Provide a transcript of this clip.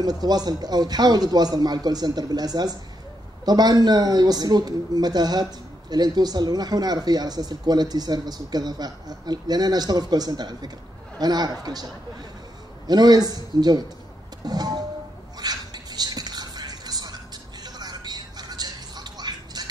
لما تتواصل أو تحاول تتواصل مع ال call center بالأساس، طبعا يوصلوك متاهات لين توصل، ونحن نعرف هي على أساس ال quality service وكذا، لأن أنا اشتغل في call center على فكرة، أنا عارف كل شيء. Anyways، enjoy it. مرحبا بك في شركة الخلفة للاتصالات. للغة العربية الرجاء اضغط 1. إذا.